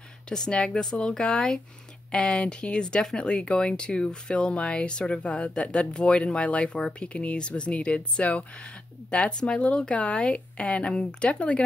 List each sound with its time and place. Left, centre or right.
0.3 s speech: centre